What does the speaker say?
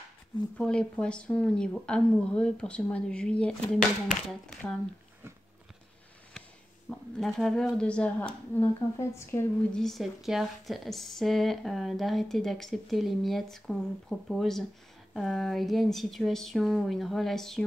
Donc pour les poissons au niveau amoureux pour ce mois de juillet 2024. Bon, la faveur de Zara. Donc en fait, ce qu'elle vous dit, cette carte, c'est d'arrêter d'accepter les miettes qu'on vous propose. Il y a une situation ou une relation.